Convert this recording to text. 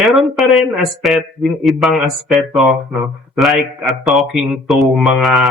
Meron pa rin yung ibang aspeto, no? Like talking to mga